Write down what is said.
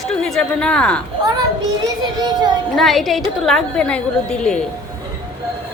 হয়ে যাবে না। ওরা বিদেশে দিয়েছে। না, এটা তো লাগবে না এগুলো দিলে।